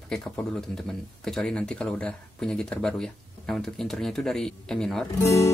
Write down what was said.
Pakai capo dulu teman-teman, kecuali nanti kalau udah punya gitar baru ya. Nah, untuk intronya itu dari E minor.